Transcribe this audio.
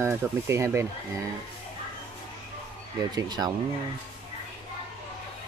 Chuột Mickey hai bên này. Điều chỉnh sóng.